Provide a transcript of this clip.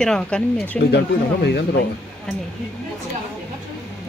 Tiraw kan mihring nunphung ang mai a nih hi.